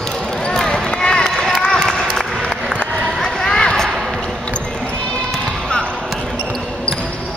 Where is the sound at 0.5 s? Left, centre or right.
Centre.